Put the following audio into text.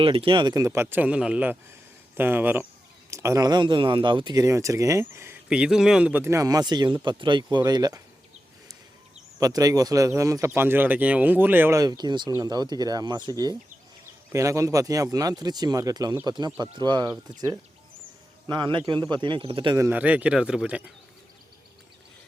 அடிக்கும். அதுக்கு இந்த பச்சை வந்து நல்லா வரும். அதனால தான் வந்து நான் அந்த அவுத்திக்கீரையும் வச்சுருக்கேன். இப்போ இதுவுமே வந்து பார்த்திங்கன்னா அம்மாசிக்கு வந்து 10 ரூபாய்க்கு குறையில, 10 ரூபாய்க்கு ஒரு சில சமயத்தில் 5 ரூபா கிடைக்கும். உங்கள் ஊரில் எவ்வளோ விற்கிதுன்னு சொல்லுங்கள் அந்த அவுத்திக்கீரை அம்மாசிக்கு. இப்போ எனக்கு வந்து பார்த்திங்க அப்படின்னா திருச்சி மார்க்கெட்டில் வந்து பார்த்திங்கன்னா 10 ரூபா விற்றுச்சு. நான் அன்னைக்கு வந்து பார்த்திங்கன்னா கிட்டத்தட்ட இது நிறைய கீரை எடுத்துகிட்டு போயிட்டேன்.